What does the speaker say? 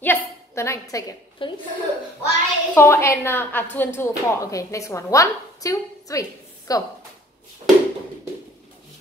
Yes, Tuấn Anh, take it, please. Why? 4 and 2 and 2, 4. Okay, next one. 1, 2, 3, go.